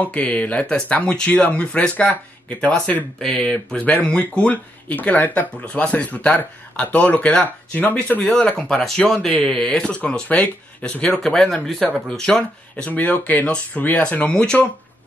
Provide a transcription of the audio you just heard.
Que la neta está muy chida, muy fresca, que te va a hacer pues ver muy cool y que la neta pues los vas a disfrutar a todo lo que da. Si no han visto el video de la comparación de estos con los fake, les sugiero que vayan a mi lista de reproducción. Es un video que no subí hace no mucho.